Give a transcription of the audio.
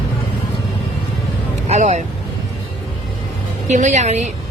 อร่อย ชิมหรือยังอันนี้?